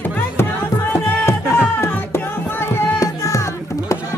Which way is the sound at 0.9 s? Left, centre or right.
Left.